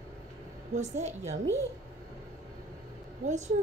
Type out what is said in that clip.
Was that yummy? Was your